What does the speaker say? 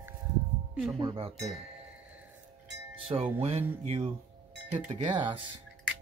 Somewhere about there. So when you hit the gas,